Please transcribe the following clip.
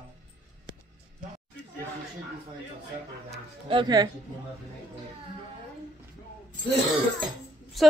She should be fine till supper then. Okay. She came up and ate late. So.